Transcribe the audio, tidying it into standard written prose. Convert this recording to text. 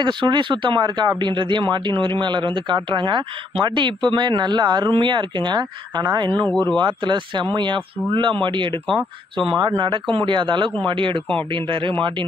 சுழி சுத்தமாக இருக்கா அப்படின்றதையும் மாட்டின் உரிமையாளர் வந்து காட்டுறாங்க. மடி இப்போவுமே நல்லா அருமையாக இருக்குங்க. ஆனால் இன்னும் ஒரு வாரத்தில் செம்மையாக ஃபுல்லாக மடி எடுக்கும். ஸோ மாடு நடக்க முடியாத அளவுக்கு மடி எடுக்கும் அப்படின்றாரு மாட்டின்.